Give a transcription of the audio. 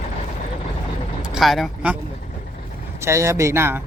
ขายได้ไหมฮะ ใช้เบรกหน้า